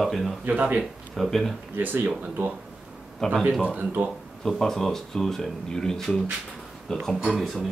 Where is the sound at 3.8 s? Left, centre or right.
Right.